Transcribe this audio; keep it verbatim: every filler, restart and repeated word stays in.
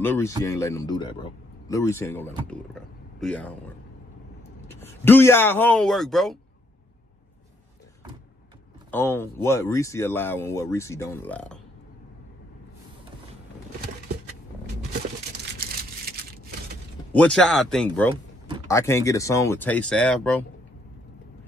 Lil Reese ain't letting them do that, bro. Lil Reese ain't gonna let them do it, bro. Do y'all homework. Do y'all homework, bro. On what Reese allow and what Reese don't allow. What y'all think, bro? I can't get a song with Tay Sav, bro.